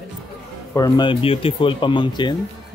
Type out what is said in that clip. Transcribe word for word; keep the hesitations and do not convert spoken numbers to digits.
For my beautiful pamangkin.